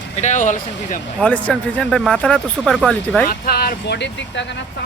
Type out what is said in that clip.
এটা Holstein Friesian ভাই। Holstein Friesian ভাই, মাথাটা তো সুপার কোয়ালিটি ভাই। মাথার বডির দিক তাকান।